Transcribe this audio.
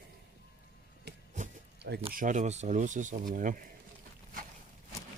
Eigentlich schade, was da los ist, aber naja.